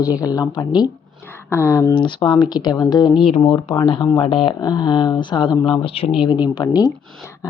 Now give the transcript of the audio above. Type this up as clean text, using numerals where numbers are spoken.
பூஜைகள்லாம் பண்ணி சுவாமிக்கிட்ட வந்து நீர் மோர் பானகம் வடை சாதம்லாம் வச்சு நெய்வேத்தியம் பண்ணி.